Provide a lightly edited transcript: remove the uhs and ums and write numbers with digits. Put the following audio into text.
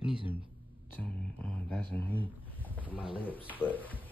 I need some Vaseline for my lips, but.